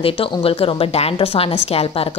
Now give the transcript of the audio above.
வந்துட்டு உங்களுக்கு ரொம்ப டேண்ட்ரஃபான ஸ்கேல்பாக இருக்குது.